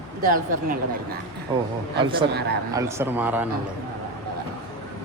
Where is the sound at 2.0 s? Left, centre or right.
Centre.